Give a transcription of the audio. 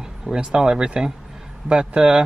Reinstall everything. But